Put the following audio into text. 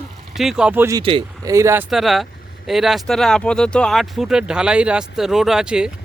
ঠিক অপোজিটে এই রাস্তাটা আপাতত 8 ফুটের ঢালাই রাস্তা রোড আছে।